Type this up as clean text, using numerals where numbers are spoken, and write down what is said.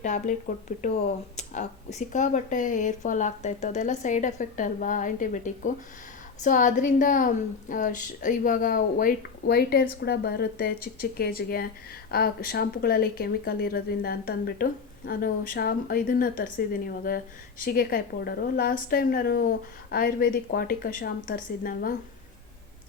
Tablet ಕೊಟ್ಬಿಟ್ಟು ಸಿಕ್ಕಾಪಟ್ಟೆ hair fall ಆಗ್ತಾಯಿತ್ತು. ಅದೆಲ್ಲ ಸೈಡ್ ಎಫೆಕ್ಟ್ ಅಲ್ವಾ ಆ್ಯಂಟಿಬಯೋಟಿಕ್ಕು. ಸೊ ಅದರಿಂದ ಇವಾಗ white white hairs ಕೂಡ ಬರುತ್ತೆ ಚಿಕ್ಕ ಚಿಕ್ಕ ಏಜ್ಗೆ, ಆ ಶಾಂಪುಗಳಲ್ಲಿ ಕೆಮಿಕಲ್ ಇರೋದ್ರಿಂದ ಅಂತಂದ್ಬಿಟ್ಟು ನಾನು ಇದನ್ನು ತರಿಸಿದ್ದೀನಿ ಇವಾಗ, ಶೀಗೆಕಾಯಿ powder. Last time ನಾನು ಆಯುರ್ವೇದಿಕ್ ವಾಟಿಕ ಶಾಂಪು ತರಿಸಿದ್ನಲ್ವ.